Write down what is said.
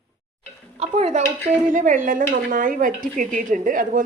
അപ്പോൾ ഇതാ ഉപ്പേരിയിലെ വെള്ളമെല്ലാം നന്നായി വറ്റി കിട്ടിയിട്ടുണ്ട്. അതുപോലെ.